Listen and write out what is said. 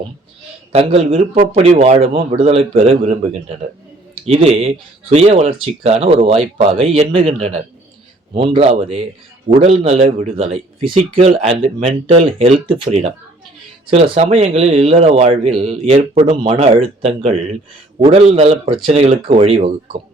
தங்கள் விருப்பப்படி வாழவும் விடுதலை பெற விரும்புகின்றனர். இது சுய வளர்ச்சிக்கான ஒரு வாய்ப்பாக எண்ணுகின்றனர். மூன்றாவது, உடல் நல விடுதலை, physical and mental health freedom. சில சமயங்களில் இல்லற வாழ்வில் ஏற்படும் மன அழுத்தங்கள் உடல் நல பிரச்சனைகளுக்கு வழிவகுக்கும்.